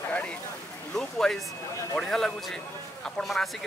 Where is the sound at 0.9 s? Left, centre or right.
Centre.